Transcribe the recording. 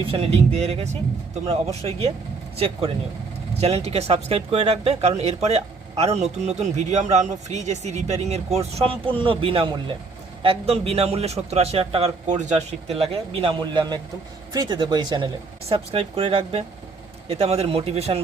ডিসক্রিপশানে লিঙ্ক দিয়ে রেখেছি, তোমরা অবশ্যই গিয়ে চেক করে নিও। চ্যানেলটিকে সাবস্ক্রাইব করে রাখবে, কারণ এরপরে আরও নতুন নতুন ভিডিও আমরা আনবো। ফ্রিজ এসি রিপেয়ারিংয়ের কোর্স সম্পূর্ণ বিনামূল্যে, একদম বিনামূল্যে 70-80 হাজার টাকার কোর্স যা শিখতে লাগে বিনামূল্যে আমি একদম ফ্রিতে দেবো এই চ্যানেলে। সাবস্ক্রাইব করে রাখবে, এতে আমাদের মোটিভেশান।